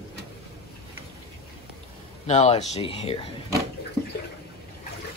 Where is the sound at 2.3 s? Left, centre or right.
Left.